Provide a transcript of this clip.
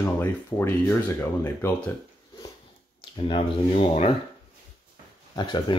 Originally 40 years ago when they built it, and now there's a new owner. Actually, I think